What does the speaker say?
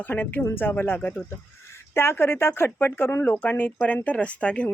दवाखान्यात घेऊन जावं लागत होतं. त्याकरिता खटपट करून लोकांनी इथपर्यंत रस्ता घेऊन.